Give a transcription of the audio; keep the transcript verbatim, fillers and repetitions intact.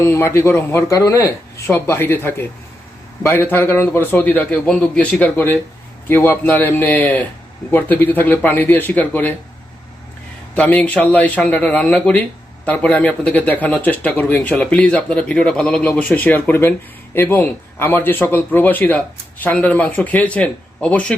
মাটি গরম হওয়ার কারণে সব বাহিরে থাকে। বাইরে থাকার কারণে পরে সৌদিরা কেউ বন্দুক দিয়ে শিকার করে, কেউ আপনার এমনি গর্তে ভিতরে থাকলে পানি দিয়ে শিকার করে। তো আমি ইনশাল্লাহ এই সান্ডাটা রান্না করি, তারপরে আমি আপনাদেরকে দেখানোর চেষ্টা করবো ইনশাল্লাহ। প্লিজ আপনারা ভিডিওটা ভালো লাগলে অবশ্যই শেয়ার করবেন এবং আমার যে সকল প্রবাসীরা সান্ডার মাংস খেয়েছেন অবশ্যই।